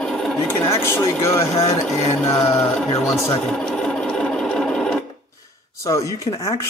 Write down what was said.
You can actually go ahead and, here, 1 second. So you can actually